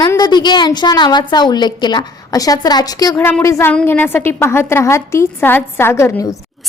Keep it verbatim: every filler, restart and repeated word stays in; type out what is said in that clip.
आनंद दिघे यांच्या नावाचा उल्लेख केला. अशाच राजकीय घडामोडी जाणून घेण्यासाठी पाहत रहा तिचा जागर न्यूज.